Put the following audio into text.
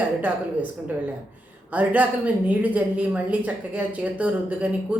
అరిటాకులు వేసుకుంటూ వెళ్ళాను. అరిటాకుల మీద నీళ్లు జల్లి మళ్ళీ చక్కగా చేత్తో రుద్దుకొని.